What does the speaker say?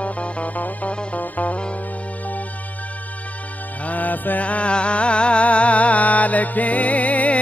أسألك.